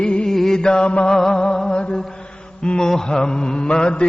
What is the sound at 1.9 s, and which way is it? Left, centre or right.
Mantra, centre.